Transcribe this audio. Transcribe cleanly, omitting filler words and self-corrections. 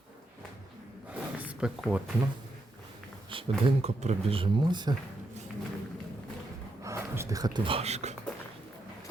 Спекотно. Швиденько пробіжимося. Аж дихати важко.